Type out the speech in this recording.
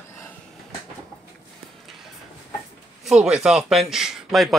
Full width half bench made by